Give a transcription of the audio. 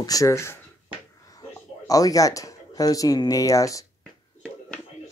Sure. Oh, we got Hosing Nias.